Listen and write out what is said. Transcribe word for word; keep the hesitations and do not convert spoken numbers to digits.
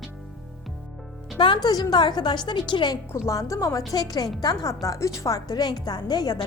Ben tacımda arkadaşlar iki renk kullandım ama tek renkten, hatta üç farklı renkten de ya da